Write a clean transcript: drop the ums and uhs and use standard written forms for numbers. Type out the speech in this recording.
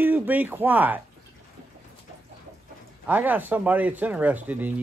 You be quiet. I got somebody that's interested in